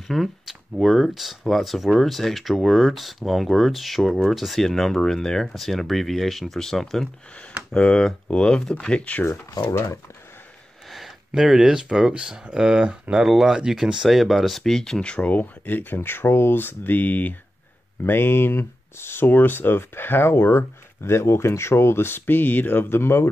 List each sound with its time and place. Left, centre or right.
0.1 s speech: centre
7.7 s speech: centre
10.9 s speech: centre
14.0 s speech: centre; by 17.4 s left
18.0 s speech: left